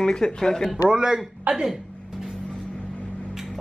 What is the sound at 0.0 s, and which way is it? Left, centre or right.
Speech, left.